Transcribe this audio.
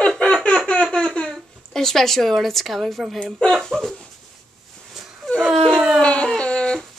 Especially when it's coming from him.